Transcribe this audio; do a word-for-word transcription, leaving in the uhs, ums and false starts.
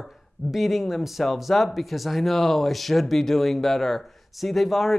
beating themselves up because I know I should be doing better. See, they've already